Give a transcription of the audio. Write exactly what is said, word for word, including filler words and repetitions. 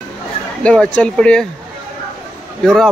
ले भाई चल पड़े। यो।